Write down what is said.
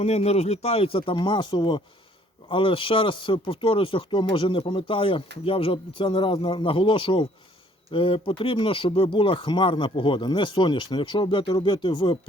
Вони не розлітаються там масово. Але ще раз повторюся, хто може не пам'ятає, я вже це не раз наголошував. Потрібно, щоб була хмарна погода, не сонячна. Якщо ви будете робити в